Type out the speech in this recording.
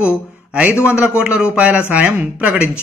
500 కోట్ల రూపాయల సాయం ప్రకటించింది.